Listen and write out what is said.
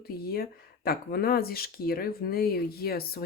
Є, так, вона зі шкіри, в неї є своя.